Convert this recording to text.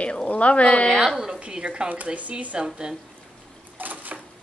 Love it. Oh, now the little kitties are coming because they see something.